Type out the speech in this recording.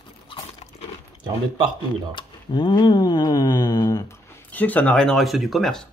Tu en mets partout là. Mmh. Tu sais que ça n'a rien à voir avec ceux du commerce.